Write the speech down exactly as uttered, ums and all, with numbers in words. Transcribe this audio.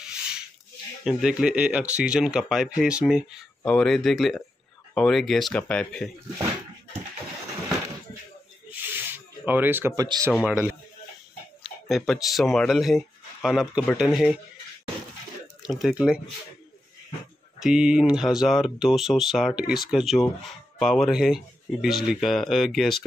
देख ले, ये ऑक्सीजन का पाइप है इसमें, और ये देख ले, और ये गैस का पाइप है। और इसका पच्चीस सौ मॉडल है, ये पच्चीस सौ मॉडल है। ऑन ऑफ का बटन है, देख ले। तीन हज़ार दो सौ साठ इसका जो पावर है बिजली का, गैस का।